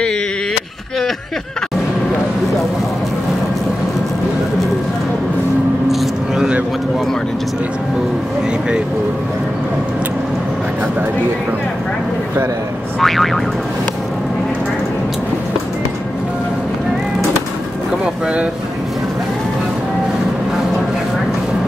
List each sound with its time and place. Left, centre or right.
5.9 s vehicle: centre
13.0 s boing: centre